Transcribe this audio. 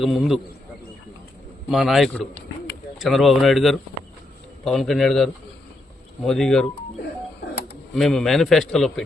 ముందు మా నాయకుడు చంద్రబాబు నాయుడు గారు, పవన్ కళ్యాణ్ గారు, మోదీ గారు మేము మేనిఫెస్టోలో.